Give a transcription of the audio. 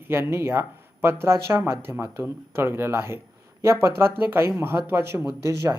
यांनी या पत्राच्या माध्यमातून कळविलेलं आहे. या पत्रातले काही महत्त्वाचे मुद्दे जे आहेत.